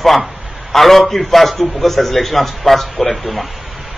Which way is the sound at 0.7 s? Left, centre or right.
Centre.